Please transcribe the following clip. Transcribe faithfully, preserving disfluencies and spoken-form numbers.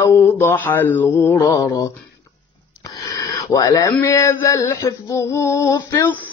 أوضح الغرر، ولم يزل حفظه في.